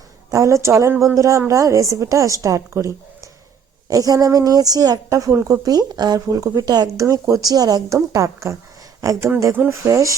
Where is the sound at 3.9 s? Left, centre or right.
Right.